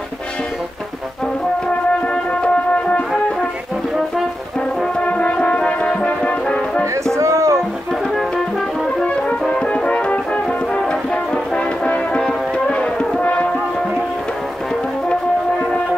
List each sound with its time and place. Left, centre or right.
2.0 s music: left
4.9 s brass instrument: left
7.2 s a sound: right
7.9 s music: centre
9.5 s music: centre
9.9 s brass instrument: left
12.3 s music: centre